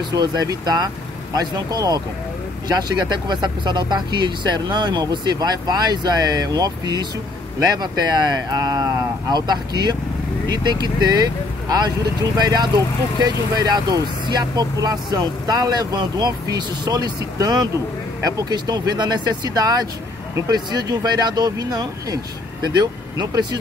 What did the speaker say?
Pessoas evitar, mas não colocam. Já cheguei até a conversar com o pessoal da autarquia, disseram: não, irmão, você vai, faz um ofício, leva até a autarquia e tem que ter a ajuda de um vereador. Por que de um vereador? Se a população está levando um ofício solicitando, é porque estão vendo a necessidade. Não precisa de um vereador vir não, gente, entendeu? Não precisa.